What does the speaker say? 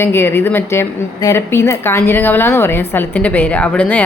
കയറി. ഇത് മറ്റേ നിരപ്പിന്ന് കാഞ്ഞിരങ്കവല എന്ന് പറയും സ്ഥലത്തിന്റെ പേര്. അവിടുന്ന്.